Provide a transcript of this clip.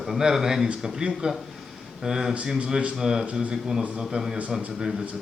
Не рентгенівська плівка, всім звична, через яку нас затемнення сонця дивляться.